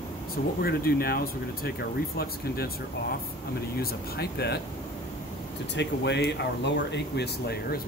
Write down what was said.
So what we're going to do now is we're going to take our reflux condenser off. I'm going to use a pipette to take away our lower aqueous layer as